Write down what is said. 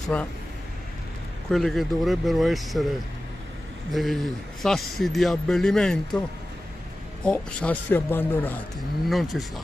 Fra quelli che dovrebbero essere dei sassi di abbellimento o sassi abbandonati, non si sa.